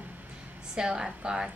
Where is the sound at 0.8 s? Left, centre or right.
Centre.